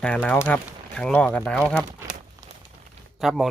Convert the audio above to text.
หน้าหนาวครับข้างนอกก็หนาวครับ ครับหมอง